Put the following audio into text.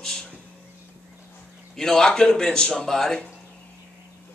You know, I could have been somebody.